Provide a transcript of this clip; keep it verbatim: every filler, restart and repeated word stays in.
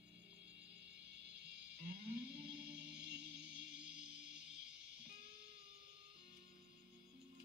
(no speech)